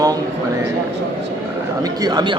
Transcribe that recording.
মানে আমি।